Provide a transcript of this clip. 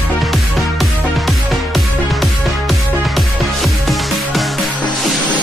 (no speech)